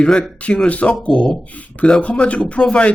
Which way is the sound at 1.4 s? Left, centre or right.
Left.